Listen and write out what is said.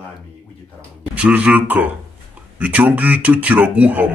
W'igitaramo. Ceceka, icyo ngicyo kiraguhama.